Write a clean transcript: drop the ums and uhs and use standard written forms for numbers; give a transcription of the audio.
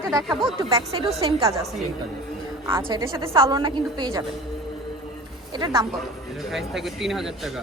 এটা দেখাবো একটু, ব্যাক সাইডও সেম কাজ আছে। সেম কাজ আছে। আচ্ছা, এটার সাথে সালোয়ার কিন্তু পেয়ে যাবেন। এটার দাম কত? এটার প্রাইস থাকবে 3000 টাকা।